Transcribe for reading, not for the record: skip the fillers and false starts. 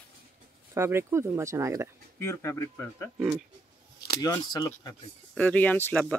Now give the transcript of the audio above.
Fabric ತುಂಬ ಚೆನ್ನಾಗಿದೆ. Pure fabric ಬರುತ್ತೆ. Rayon slub fabric. Rayon slub.